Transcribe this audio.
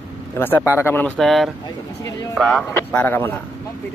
Okay, master, para ka muna, master. Para ka muna.